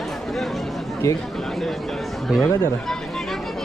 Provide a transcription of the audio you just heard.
Cake भैया का जरा।